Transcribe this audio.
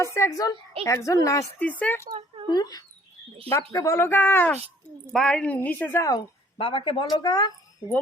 একজন একজন নাচতিছে। বাপকে বলো গা, বাড়ির নিচে যাও, বাবাকে বলো গা।